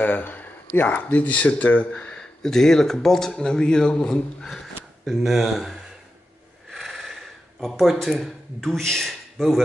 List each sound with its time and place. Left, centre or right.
0.0 s speech: left
2.1 s speech: centre
5.0 s speech: centre
6.7 s a sound: centre
7.6 s speech: centre